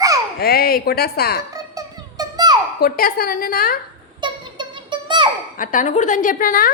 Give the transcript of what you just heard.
ఏయ్ కొట్టేస్తా, కొట్టేస్తానన్నా. అట్ట అనకూడదని చెప్పినానా?